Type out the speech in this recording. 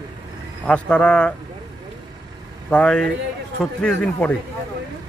আজ তারা প্রায় 36 দিন পরে।